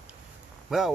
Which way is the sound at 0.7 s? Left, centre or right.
Centre.